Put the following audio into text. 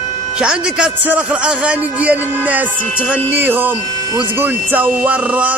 اش عندك تسرق الأغاني ديال الناس وتغنيهم وتقول انت هو الراس؟